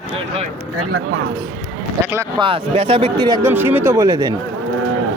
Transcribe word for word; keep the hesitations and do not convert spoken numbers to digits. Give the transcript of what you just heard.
এক লাখ পাঁচ। এক লাখ পাঁচ। বেচা বিক্রির একদম সীমিত বলে দেন।